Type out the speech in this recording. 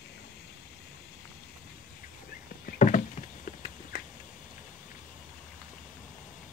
(no speech)